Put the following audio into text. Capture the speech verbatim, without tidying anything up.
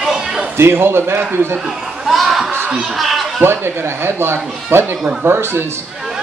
D. Holden Matthews at the, excuse me. Budnick at a headlock. Budnick reverses.